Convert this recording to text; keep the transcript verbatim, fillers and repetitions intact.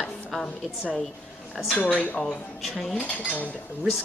Um, it's a, a story of change and risk.